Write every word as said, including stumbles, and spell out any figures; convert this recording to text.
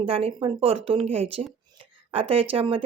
शेंगदाणे पण परतून घ्यायचे. आता याच्यामध्ये.